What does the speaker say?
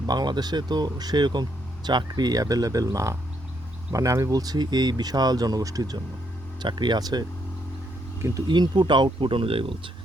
বাংলাদেশে তো সেরকম চাকরি অ্যাভেলেবেল না, মানে আমি বলছি এই বিশাল জনগোষ্ঠীর জন্য চাকরি আছে, কিন্তু ইনপুট আউটপুট অনুযায়ী বলছে।